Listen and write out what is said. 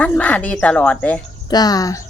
มันมาดีตลอดเด้ จ้า